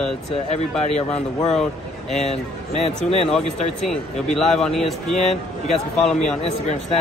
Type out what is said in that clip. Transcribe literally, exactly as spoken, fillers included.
To everybody around the world. And man, tune in August thirteenth. It'll be live on E S P N. You guys can follow me on Instagram, Snapchat.